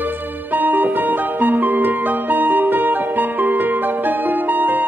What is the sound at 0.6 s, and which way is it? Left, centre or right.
Music, right.